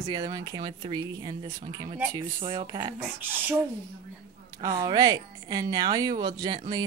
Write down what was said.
The other one came with 3, and this one came with 2 soil packs. All right, and now you will gently